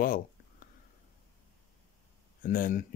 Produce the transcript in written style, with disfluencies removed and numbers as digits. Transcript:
Well. And then